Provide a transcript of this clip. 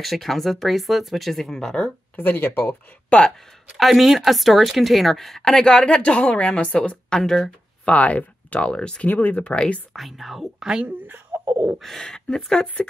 Actually comes with bracelets, which is even better because then you get both. But I mean, a storage container. And I got it at Dollorama, so it was under $5. Can you believe the price? I know, I know. And it's got 6